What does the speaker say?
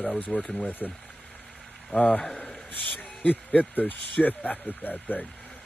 I was working with, and she hit the shit out of that thing.